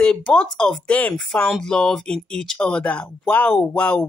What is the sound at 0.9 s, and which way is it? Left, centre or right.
Speech, left.